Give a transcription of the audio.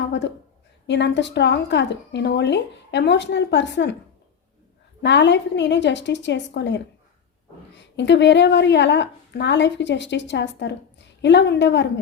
అవ్వదు, నేను అంత స్ట్రాంగ్ కాదు, నేను only emotional person, నా లైఫ్కి నేనే జస్టిస్ చేసుకోలేను, ఇంకా వేరే వారు ఎలా నా లైఫ్కి జస్టిస్ చేస్తారు, ఇలా ఉండేవారు మీరు.